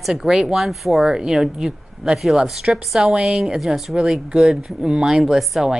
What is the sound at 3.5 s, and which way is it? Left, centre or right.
Speech, centre.